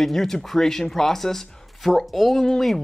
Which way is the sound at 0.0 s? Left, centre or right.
Centre.